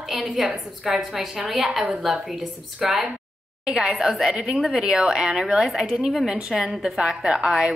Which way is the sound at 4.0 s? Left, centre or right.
Centre.